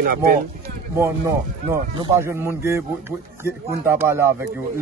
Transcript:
Bon, non, non, nou pa jwenn moun ke pou n ta pale avèk yo.